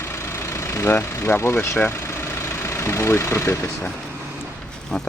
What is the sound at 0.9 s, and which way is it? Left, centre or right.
Speech, left.